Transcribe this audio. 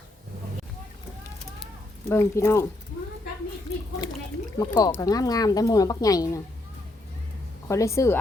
เบิ่งพี่น้อง มะกอกก็งามๆ แต่หมู่น่ะบักใหญ่น่ะ ข้อยเลยซื้อ